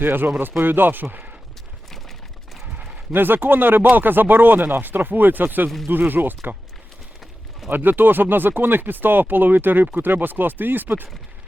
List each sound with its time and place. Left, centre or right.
0.0 s speech: right
3.1 s speech: right
7.7 s speech: right